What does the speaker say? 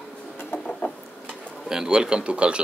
And welcome to Culture.